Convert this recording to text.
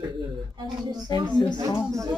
Elle se sent.